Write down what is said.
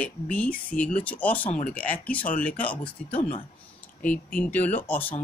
B, C এগুলো হচ্ছে অসমরেখা, একই সরলরেখায় অবস্থিত নয়। এই তিনটে হলো অসম।